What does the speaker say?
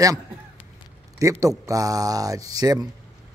Em tiếp tục xem.